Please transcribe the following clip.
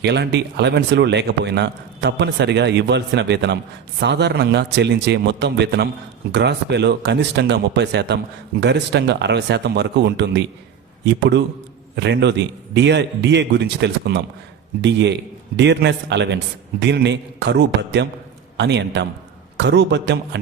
ఎలాంటి అలవెన్సులు లేకపోయినా తప్పనిసరిగా ఇవ్వాల్సిన వేతనం. సాధారణంగా చెల్లించే మొత్తం వేతనం గ్రాస్ పేలో కనిష్టంగా 30%, గరిష్టంగా 60% వరకు ఉంటుంది. ఇప్పుడు రెండోది డిఏ గురించి తెలుసుకుందాం. DA, dearness allowance. దీనిని కరువు భత్యం అని అంటాం. కరువు భత్యం.